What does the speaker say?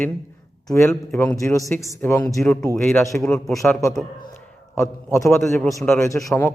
12 এবং 06 এবং 02 এই রাশিগুলোর প্রসার কত? অথবাতে যে প্রশ্নটা রয়েছে,